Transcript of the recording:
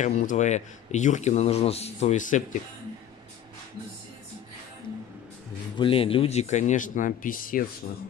Ему твоя Юркина нужна, твой септик. Блин, люди, конечно, писец, нахуй.